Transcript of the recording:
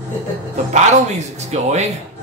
The battle music's going.